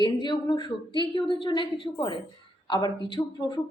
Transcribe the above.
এনজিওগুলো সত্যিই কি ওদের জন্য কিছু করে? আবার কিছু পশু।